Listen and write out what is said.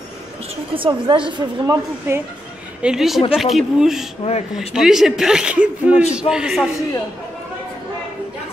Je trouve que son visage, il fait vraiment poupée. Et lui, j'ai peur qu'il bouge. Ouais, comment tu parles? Lui, j'ai peur qu'il bouge. Comment tu parles de sa fille?